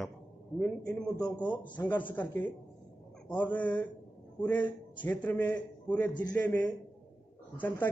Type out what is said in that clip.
इन मुद्दों को संघर्ष करके और पूरे क्षेत्र में, पूरे जिले में जनता।